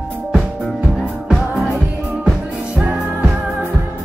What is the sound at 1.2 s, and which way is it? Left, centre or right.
Music, centre.